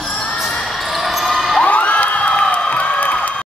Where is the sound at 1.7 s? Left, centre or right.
Left.